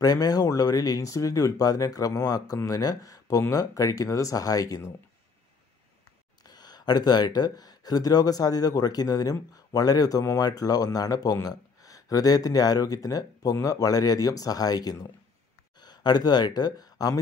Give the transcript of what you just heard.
പ്രമേഹമുള്ളവരിൽ ഇൻസുലിൻ്റെ ഉൽപ്പാദനം ക്രമമാക്കുന്നതിന് പൊങ്ങ് കഴിക്കുന്നത് സഹായിക്കുന്നു. അടുത്തതായിട്ട് ഹൃദ്രോഗ സാധ്യത കുറയ്ക്കുന്നതിനും വളരെ ഉത്തമമായിട്ടുള്ള ഒന്നാണ് പൊങ്ങ്. ഹൃദയത്തിൻ്റെ ആരോഗ്യത്തിന് പൊങ്ങ് വളരെയധികം സഹായിക്കുന്നു. അടുത്തതായിട്ട് അമിത